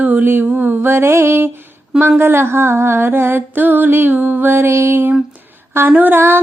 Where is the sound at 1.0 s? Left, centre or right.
Right.